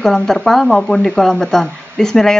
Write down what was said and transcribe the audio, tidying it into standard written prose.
Kolom terpal maupun di kolom beton. Bismillahirrahmanirrahim.